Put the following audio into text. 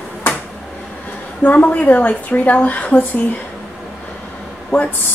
Normally they're like $3. Let's see. What's